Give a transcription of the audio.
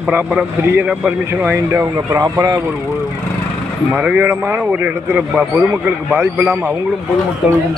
ப்ராப்பராக ஃப்ரீயாக பர்மிஷன் வாங்கிட்டு அவங்க ப்ராப்பராக ஒரு மறைவிடமான ஒரு இடத்துல பொதுமக்களுக்கு பாதிப்பு இல்லாமல் அவங்களும் பொதுமக்களுக்கும்.